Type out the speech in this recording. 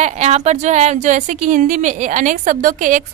यहाँ पर जो है जैसे कि हिंदी में अनेक शब्दों के एक।